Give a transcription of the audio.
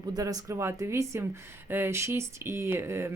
Буде розкривати 8, 6 і.